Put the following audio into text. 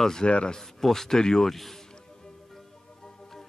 As eras posteriores.